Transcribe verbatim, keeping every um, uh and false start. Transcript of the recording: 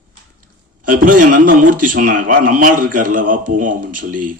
அதுக்கப்புறம் என் நண்பன் மூர்த்தி சொன்னான், வா நம்மாள் இருக்கார்ல, வா போவோம் அப்படின்னு சொல்லி.